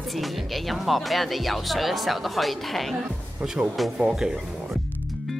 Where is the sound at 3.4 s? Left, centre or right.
Centre.